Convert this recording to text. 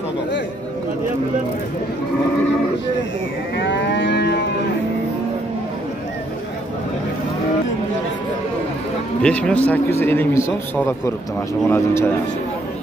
5 850 000 so'm savdo ko'ribdi mana shu g'unajincha ham.